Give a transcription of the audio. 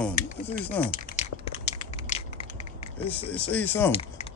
Let's see something. Let's see something.